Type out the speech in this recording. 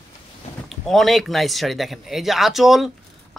অনেক নাইস শাড়ি। দেখেন এই যে আঁচল।